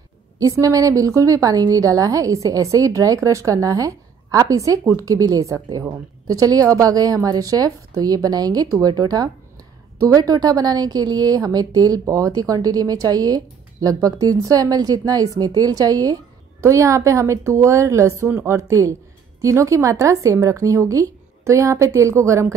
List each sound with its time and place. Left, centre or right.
0.4 s a woman's voice: right
16.6 s speech: right
18.3 s a woman's voice: right
18.6 s speech: right